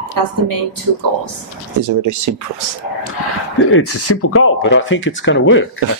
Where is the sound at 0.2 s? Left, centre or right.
Right.